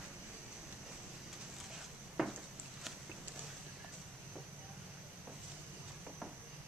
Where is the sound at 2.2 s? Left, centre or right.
Centre.